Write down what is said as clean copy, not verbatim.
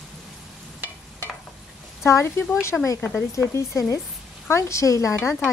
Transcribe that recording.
Tarifi bu aşamaya kadar izlediyseniz hangi şehirlerden